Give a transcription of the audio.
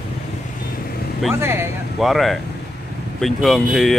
Quá rẻ. Quá rẻ. Bình thường thì